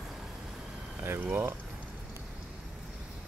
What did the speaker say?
ايوا.